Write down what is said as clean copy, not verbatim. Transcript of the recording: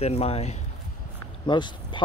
Then my most